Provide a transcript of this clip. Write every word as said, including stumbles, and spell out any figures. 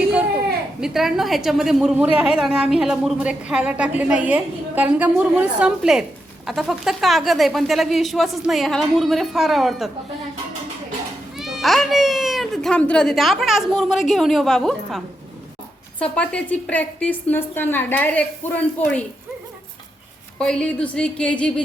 करतो. मित्रांनो, ह्याच्यामध्ये मुरमुरे आहेत आणि आम्ही ह्याला मुरमुरे खायला टाकले नाहीये, कारण का मुरमुरे संपलेत. आता फक्त कागद आहे, पण त्याला विश्वासच नाही. ह्याला मुरमुरे फार आवडतात. अरे थांब, तुला देते. आपण आज मुरमुरे घेऊन येऊ बाबू, थांब. चपात्याची प्रॅक्टिस नसताना डायरेक्ट पुरणपोळी, पहिली, दुसरी, के जी बी.